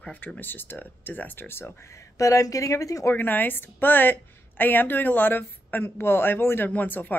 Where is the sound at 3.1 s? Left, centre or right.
Left.